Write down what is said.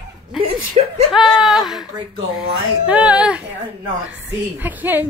Break the light. I cannot see. I can't.